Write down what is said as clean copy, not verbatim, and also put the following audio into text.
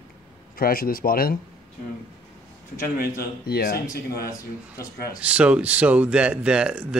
Press this button. To generate the same signal as you just pressed. So that the